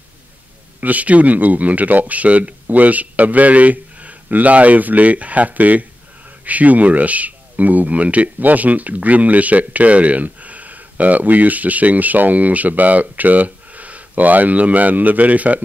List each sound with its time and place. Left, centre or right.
0.7 s speech: right